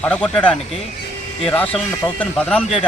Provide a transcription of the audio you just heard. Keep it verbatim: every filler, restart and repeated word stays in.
పడగొట్టడానికి, ఈ రాష్ట్రంలో ప్రభుత్వాన్ని బదనాం చేయడానికి.